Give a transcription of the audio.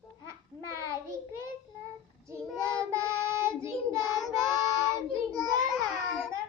Merry Christmas. Jingle bell, jingle bell, jingle all the